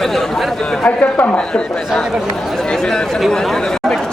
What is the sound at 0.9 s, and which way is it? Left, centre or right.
Speech, left.